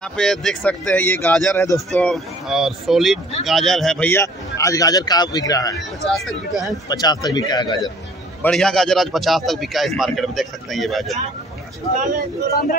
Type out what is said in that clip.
यहाँ पे देख सकते हैं ये गाजर है दोस्तों, और सॉलिड गाजर है। भैया आज गाजर कहाँ बिक रहा है? 50 तक बिका है। 50 तक बिका है गाजर। बढ़िया गाजर आज 50 तक बिका है इस मार्केट में, देख सकते हैं ये गाजर।